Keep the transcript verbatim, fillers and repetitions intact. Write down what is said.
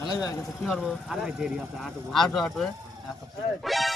মেলাই হয়ে গেছে, কি করবো? আরে ভাই দেরি আছে, আটো। আটো আটো। আচ্ছা ঠিক আছে।